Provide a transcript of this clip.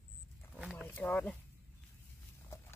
Oh my God.